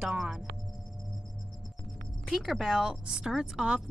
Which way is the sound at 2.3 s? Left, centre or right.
Centre.